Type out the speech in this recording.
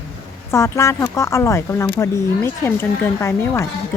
ซอสราดเขาก็อร่อยกำลังพอดี ไม่เค็มจนเกินไปไม่หวานจนเกิน